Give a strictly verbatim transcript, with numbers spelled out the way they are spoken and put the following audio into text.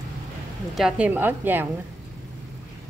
Mình cho thêm ớt vào nữa.